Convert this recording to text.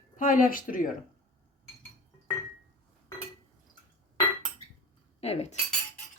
Paylaştırıyorum. Evet.